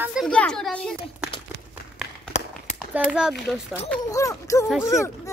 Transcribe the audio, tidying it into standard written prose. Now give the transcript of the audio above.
Cəzadır dostlar. Çəkil.